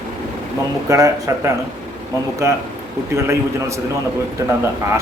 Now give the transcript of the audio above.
മമ്മൂക്കയുടെ ഷർട്ടാണ്. മമ്മൂക്ക കുട്ടികളുടെ യുവജനോത്സവത്തിന് വന്നപ്പോൾ ഇട്ടിട്ടുണ്ടായിരുന്നത് ആ.